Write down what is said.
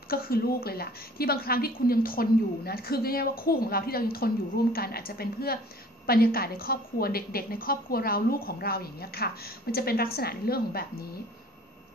ก็คือลูกเลยล่ะ ที่บางครั้งที่คุณยังทนอยู่นะ คือง่ายๆว่าคู่ของเราที่เรายังทนอยู่ร่วมกัน อาจจะเป็นเพื่อบรรยากาศในครอบครัวเด็ก ๆ ในครอบครัวเราลูกของเราอย่างเงี้ยค่ะ มันจะเป็นลักษณะในเรื่องของแบบนี้